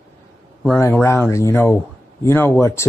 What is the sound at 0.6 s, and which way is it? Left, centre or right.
Speech, centre.